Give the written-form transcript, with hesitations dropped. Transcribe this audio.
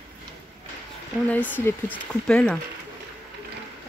On a ici les petites coupelles.